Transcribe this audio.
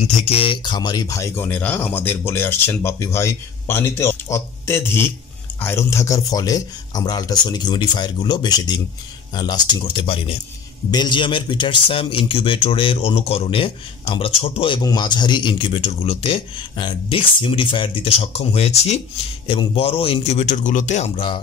থেকে খামারি ভাইগণেরা আমাদের বলে আসছেন, বাপি ভাই, পানিতে অত্যধিক আয়রন থাকার ফলে আমরা আল্ট্রাসনিক হিউমিডিফায়ারগুলো বেশি দিন লাস্টিং করতে পারি না। বেলজিয়ামের পিটারস্যাম ইনকিউবেটরের অনুকরণে আমরা ছোট এবং মাঝারি ইনকিউবেটরগুলোতে ডিস্ক হিউমিডিফায়ার দিতে সক্ষম হয়েছি এবং বড় ইনকিউবেটরগুলোতে আমরা